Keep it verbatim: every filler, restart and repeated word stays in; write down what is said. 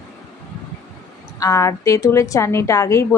আর তেঁতুলের চাটনিটা আগেই।